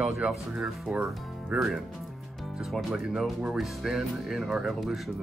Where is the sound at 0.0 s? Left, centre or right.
Centre.